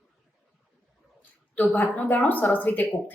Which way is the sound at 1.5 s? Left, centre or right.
Left.